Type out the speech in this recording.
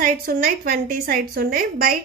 Sides ఉన్నాయి, 20 sides ఉన్నాయి. By.